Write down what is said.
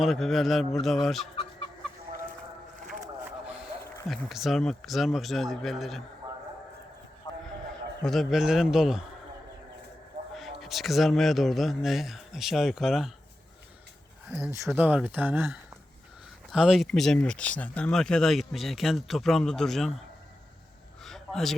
Biberler burada var. Bakın kızarmak üzere biberlerim. Burada biberlerim dolu. Hepsi kızarmaya doğru. Ne aşağı yukarı. Yani şurada var bir tane. Daha da gitmeyeceğim yurt dışına. Danimarka'ya daha gitmeyeceğim. Kendi toprağımda duracağım. Azıcık.